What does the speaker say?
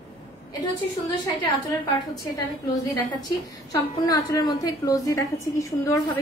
এটা হচ্ছে সুন্দর শাড়িটার আঁচলের পার্ট হচ্ছে এটা, আমি ক্লোজলি দেখাচ্ছি, সম্পূর্ণ আঁচলের মধ্যে ক্লোজলি দেখাচ্ছি কি সুন্দরভাবে।